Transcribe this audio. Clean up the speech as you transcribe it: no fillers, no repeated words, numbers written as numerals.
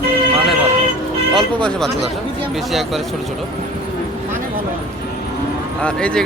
মানে ভালো, অল্প বয়সে বাচ্চা দর্শক, বেশি একবারে ছোট ছোট। আর এই যে।